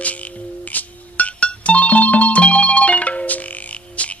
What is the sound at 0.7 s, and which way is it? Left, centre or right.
Music, left.